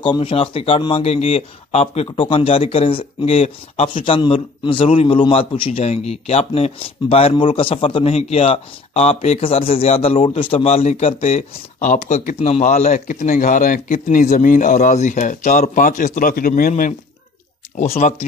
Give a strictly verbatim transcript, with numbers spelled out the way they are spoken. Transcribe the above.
कौमी शनाख्ती कार्ड मांगेंगे, आपको एक टोकन जारी करेंगे, आपसे चंद ज़रूरी मालूमात पूछी जाएंगी कि आपने बाहर मुल्क का सफ़र तो नहीं किया, आप एक हज़ार से ज़्यादा लोड तो इस्तेमाल नहीं करते, आपका कितना माल है, कितने घर हैं, कितनी ज़मीन अराज़ी है, चार पाँच इस तरह के जो मेन मेन उस वक्त।